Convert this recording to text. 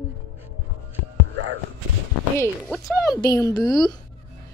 Hey, what's wrong, Bamboo?